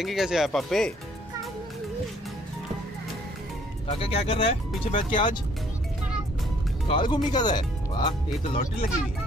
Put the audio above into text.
कैसे आया पापे? काका क्या कर रहा है पीछे बैठ के आज? कार घूमी कर रहा है। वाह, ये तो लॉटरी लगी हुई है।